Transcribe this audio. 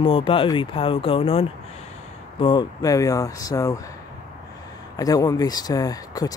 More battery power going on, but there we are. So I don't want this to cut.